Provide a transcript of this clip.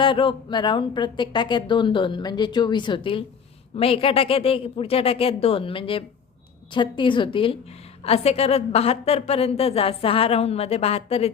Round प्रत्येक टाक्यात दोन दोन म्हणजे 24 होतील. मग एका टाक्यात एक, पुढच्या टाक्यात दोन म्हणजे 36 होतील. असे करत 72पर्यंत जा. 6 राऊंडमध्ये 72.